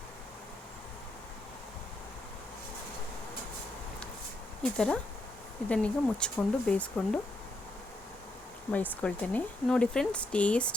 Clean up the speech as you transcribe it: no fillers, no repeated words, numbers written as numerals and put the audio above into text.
ಈ ಥರ ಇದನ್ನೀಗ ಮುಚ್ಚಿಕೊಂಡು ಬೇಯಿಸ್ಕೊಂಡು ಬೇಯಿಸ್ಕೊಳ್ತೇನೆ. ನೋಡಿ ಫ್ರೆಂಡ್ಸ್, ಟೇಸ್ಟಿ.